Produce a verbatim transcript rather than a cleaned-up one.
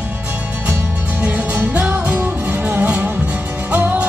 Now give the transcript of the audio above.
He una una.